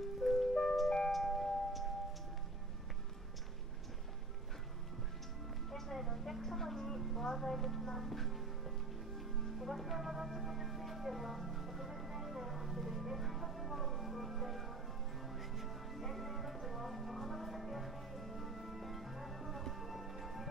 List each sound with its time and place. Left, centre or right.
0.2 s music: centre
5.7 s a sound: centre
7.8 s music: centre